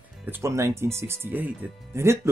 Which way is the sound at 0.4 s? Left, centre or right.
Right.